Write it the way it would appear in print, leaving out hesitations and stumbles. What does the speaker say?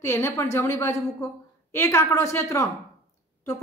તો એને પણ જમણી બાજુ મૂકો. એક આંકડો છે 3, તો.